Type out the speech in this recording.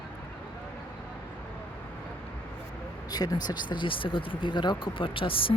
742 roku podczas